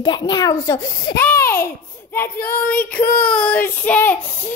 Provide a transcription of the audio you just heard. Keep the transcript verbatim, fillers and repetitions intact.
That now, so hey, that's really cool.